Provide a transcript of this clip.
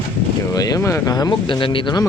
So ayun mga kahamog, hanggang dito na.